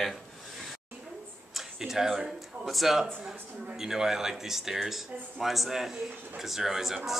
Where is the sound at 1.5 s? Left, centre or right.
Centre.